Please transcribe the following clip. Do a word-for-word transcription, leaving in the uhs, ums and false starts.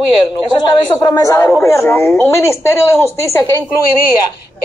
Gobierno. Eso estaba en su promesa claro de gobierno. Sí. Un ministerio de justicia que incluiría.